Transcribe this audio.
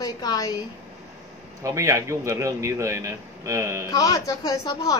กล เขาไม่อยากยุ่งกับเรื่องนี้เลยนะ ๆเขาอาจจะเคย support